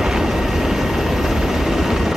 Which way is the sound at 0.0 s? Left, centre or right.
Centre.